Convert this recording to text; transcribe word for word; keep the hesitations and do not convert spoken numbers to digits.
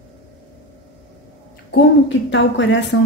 Como que está o coração?